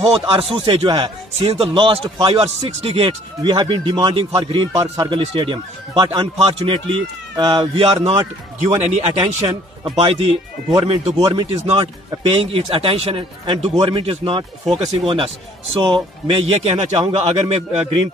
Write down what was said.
बहुत अरसों से जो है, since the last 5 or 6 decades we have been demanding for Green Park Circle Stadium, but unfortunately we are not given any attention by the government. The government is not paying its attention and the government is not focusing on us. So मैं ये कहना चाहूँगा, अगर मैं green